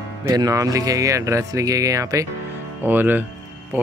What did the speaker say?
मेरा नाम लिखेगा, एड्रेस लिखेगा यहाँ पे और।